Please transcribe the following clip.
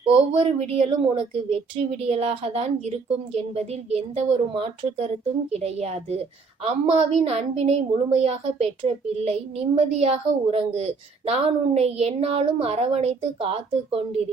ஒவ்வொரு விடியலும் உனக்கு வெற்றி விடியலாக தான் இருக்கும் என்பதில் எந்த ஒரு மாற்று கருத்தும் கிடையாது. அம்மாவின் அன்பினை முழுமையாக பெற்ற பிள்ளை, நிம்மதியாக உறங்கு. நான் உன்னை என்னாலும் அரவணைத்து காத்து கொண்டிருக்கிறேன்.